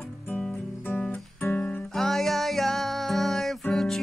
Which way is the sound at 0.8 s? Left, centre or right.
Left.